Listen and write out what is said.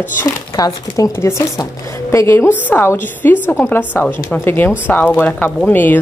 Caso que tem cria, você sabe. Peguei um sal, difícil eu comprar sal, gente, mas peguei um sal, agora acabou mesmo.